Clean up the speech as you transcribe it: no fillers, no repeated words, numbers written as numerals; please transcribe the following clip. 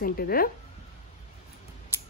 Send இது.